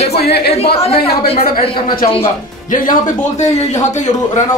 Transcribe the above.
देखो, ये एक बात मैं यहाँ पे मैडम ऐड करना चाहूंगा, ये यहाँ पे बोलते हैं ये यहाँ के रहने।